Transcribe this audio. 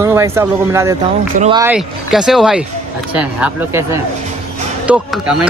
सोनू भाई से आप लोगों को मिला देता हूँ। सोनू भाई कैसे हो भाई? अच्छा है, आप लोग कैसे हैं? तो।